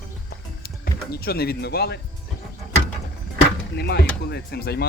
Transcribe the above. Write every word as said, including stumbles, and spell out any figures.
Нічого не відмивали. Немає коли цим займатися.